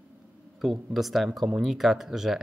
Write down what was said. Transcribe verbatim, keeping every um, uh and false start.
Tu dostałem komunikat, że